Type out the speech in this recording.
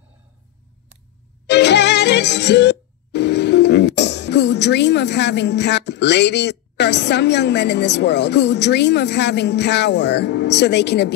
That it's true. Who dream of having power. Ladies. There are some young men in this world who dream of having power so they can abuse.